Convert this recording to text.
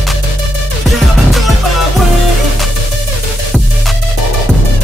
Yeah, I'ma do it my way.